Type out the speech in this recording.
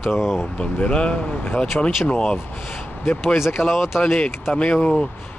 Então, bandeira relativamente nova. Depois aquela outra ali que tá meio.